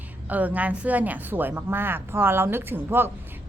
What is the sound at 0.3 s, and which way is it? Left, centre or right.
A woman's voice, right.